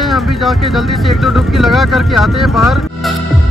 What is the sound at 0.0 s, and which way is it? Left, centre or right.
Speech, centre.